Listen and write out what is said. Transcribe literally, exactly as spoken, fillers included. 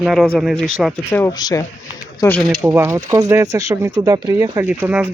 Роза не зійшла, то це взагалі теж неповага. От здається, щоб ми туди приїхали, то нас.